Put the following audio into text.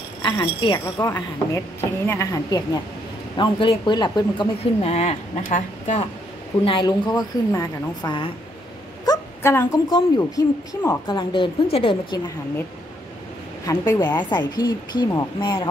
อาหารเปียกแล้วก็อาหารเม็ด ทีนี้เนี่ยอาหารเปียกเนี่ย น้องก็เรียกปื๊ดละปื๊ดมันก็ไม่ขึ้นมานะคะ ก็คุณนายลุงเขาก็ขึ้นมากับน้องฟ้า ก็กำลังก้มๆอยู่พี่หมอกกำลังเดินเพิ่งจะเดินมากินอาหารเม็ด หันไปแหวใส่พี่หมอกแม่แล้ว